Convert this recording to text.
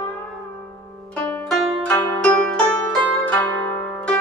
(no speech)